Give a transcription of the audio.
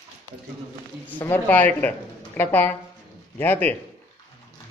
समोर पहा, इकडं इकडं पहा, घ्या ते.